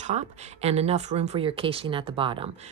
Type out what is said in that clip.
Top and enough room for your casing at the bottom.